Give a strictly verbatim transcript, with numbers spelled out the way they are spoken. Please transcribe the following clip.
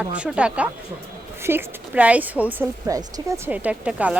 আটশো টাকা fixed price, wholesale price, ঠিক আছে? এটা একটা কালার।